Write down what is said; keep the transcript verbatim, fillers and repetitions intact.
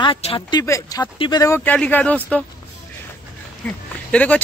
हाँ, छाती पे छाती पे देखो क्या लिखा है दोस्तों, ये देखो।